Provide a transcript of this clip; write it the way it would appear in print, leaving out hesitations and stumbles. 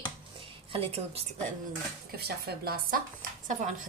خليت الكفتة في بلاصة صافي.